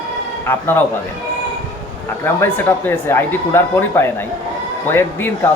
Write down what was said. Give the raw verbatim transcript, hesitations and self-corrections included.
আপনারাও পাবেন। আকরাম ভাই সেট আপ পেয়েছে, আইডি খোলার পরই পায় নাই, কয়েকদিন কাজ।